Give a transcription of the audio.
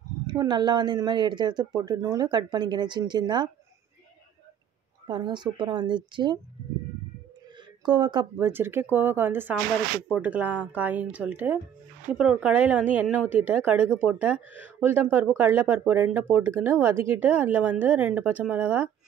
நல்லா வந்து இந்த மாதிரி எடுத்து எடுத்து போட்டு நூல் கட் பண்ணிக்கிறேன் சின்ன சின்னதாக. பாருங்கள், சூப்பராக வந்துச்சு. கோவக்காய் வச்சுருக்கேன். கோவக்காய் வந்து சாம்பாருக்கு போட்டுக்கலாம் காயின்னு சொல்லிட்டு. அப்புறம் ஒரு கடாயில் வந்து எண்ணெய் ஊற்றிட்டு கடுகு போட்டேன், உளுத்தம் பருப்பு கடலைப்பருப்பு ரெண்டும் போட்டுக்கின்னு வதக்கிட்டு அதில் வந்து 2 பச்சை மிளகா.